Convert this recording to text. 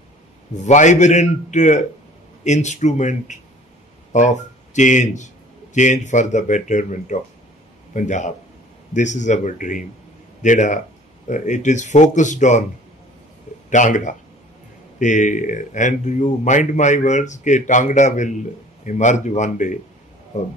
Vibrant instrument of change, change for the betterment of Punjab. This is our dream. جیہڑا it is focused on Tangra. تے and you mind my words کہ Tangra will emerge one day.